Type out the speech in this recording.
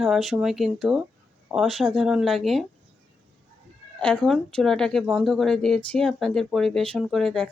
খাওয়ার সময় কিন্তু অসাধারণ লাগে। এখন চুলাটাকে বন্ধ করে দিয়েছি, আপনাদের পরিবেশন করে দেখা।